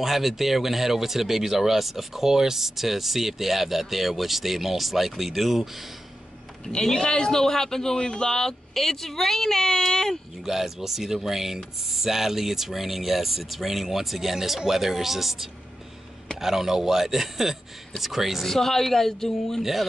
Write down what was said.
Have it there. We're gonna head over to the Babies R Us, of course, to see if they have that there, which they most likely do. And you guys know what happens when we vlog. It's raining. You guys will see the rain. Sadly, it's raining. Yes, it's raining once again. This weather is just, I don't know what. It's crazy. So how you guys doing? Yeah.